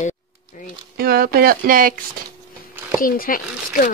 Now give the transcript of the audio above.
Alright. You open up next. Teen Titans Go.